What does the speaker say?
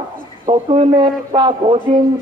匿名化個人。